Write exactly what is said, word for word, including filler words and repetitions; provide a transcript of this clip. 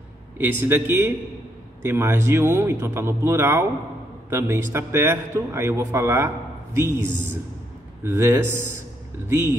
Esse daqui tem mais de um, então está no plural, também está perto. Aí eu vou falar these, this, these.